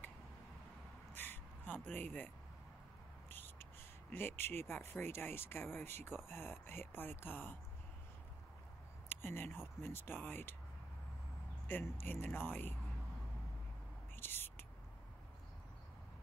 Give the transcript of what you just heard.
Can't believe it. Just literally about 3 days ago, Rosie got hit by the car, and then Hoffman's died in the night. He just.